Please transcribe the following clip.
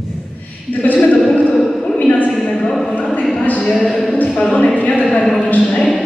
Dochodzimy do punktu kulminacyjnego, bo na tej bazie utrwalonej triady harmonicznej.